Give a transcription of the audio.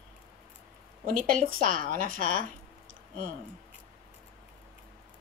วันนี้เป็นลูกสาวนะคะ